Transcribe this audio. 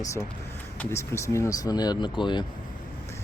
Ось, десь плюс-мінус вони однакові.